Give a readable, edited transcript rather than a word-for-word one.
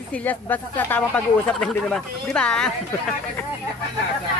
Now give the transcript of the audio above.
Cecilia's, basta sa tamang pag-uusap lang din naman. Di ba?